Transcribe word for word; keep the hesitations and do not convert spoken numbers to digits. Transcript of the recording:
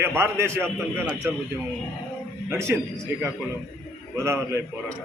భారతదేశ వ్యాప్తంగా నక్సల్ ఉద్యమం నడిచింది. శ్రీకాకుళం, గోదావరిలో పోరాటం.